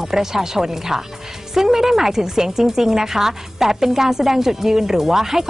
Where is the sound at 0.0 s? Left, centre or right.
Centre.